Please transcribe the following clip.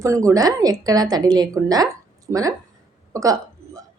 కూడా ఎక్కడా తడి లేకుండా మనం ఒక